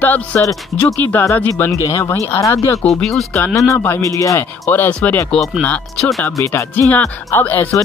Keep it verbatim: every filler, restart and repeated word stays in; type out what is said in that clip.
Sir जो कि दादाजी बन गए हैं, वहीं आराध्या को भी उसका नन्हा भाई मिल गया है और ऐश्वर्या को अपना छोटा बेटा। जी हाँ, अब ऐश्वर्या।